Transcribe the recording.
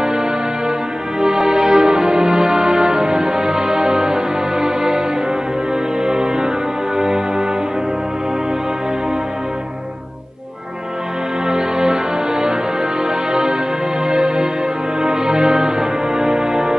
(no speech)